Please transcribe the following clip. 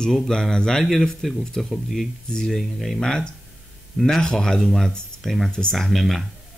ذوب در نظر گرفته، گفته خب دیگه زیر این قیمت نخواهد اومد قیمت سهم من.